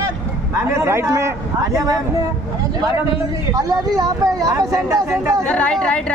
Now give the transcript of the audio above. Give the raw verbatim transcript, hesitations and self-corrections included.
Right में। Alia ma'am. Alia जी यहाँ पे, यहाँ पे centre centre. Right right.